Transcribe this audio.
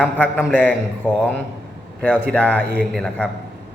น้ำพักน้ำแรงของแพรวธิดาเองเนี่ยแหละครับ